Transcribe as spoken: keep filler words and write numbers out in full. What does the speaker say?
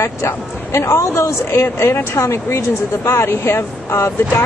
Rectum. And all those anatomic regions of the body have uh, the doctor.